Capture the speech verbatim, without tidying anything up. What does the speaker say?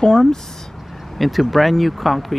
Forms into brand new concrete.